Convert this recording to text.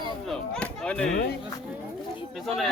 হয়নি। পিছনে।